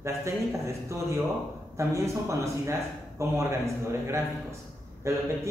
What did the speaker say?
Las técnicas de estudio también son conocidas como organizadores gráficos. El objetivo